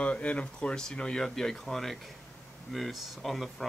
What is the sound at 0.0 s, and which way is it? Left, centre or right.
Speech, left.